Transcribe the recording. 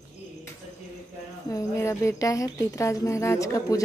मेरा बेटा है प्रीतराज महाराज का पूजा।